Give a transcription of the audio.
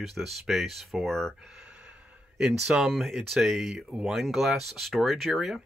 Use this space for, in some, it's a wine glass storage area.